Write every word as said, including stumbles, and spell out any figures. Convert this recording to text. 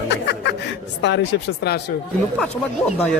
Stary się przestraszył. No patrz, ona głodna jest.